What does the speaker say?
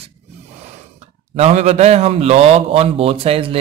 ना हमें पता है हम log on both sides ले।